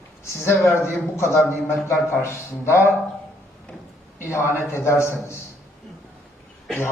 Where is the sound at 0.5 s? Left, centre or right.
Left.